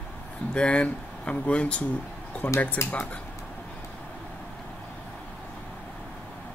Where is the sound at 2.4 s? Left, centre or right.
Left.